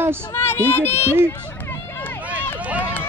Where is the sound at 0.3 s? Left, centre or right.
Left.